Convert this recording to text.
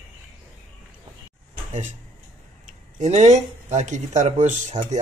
Yes. Ini lagi kita rebus hati.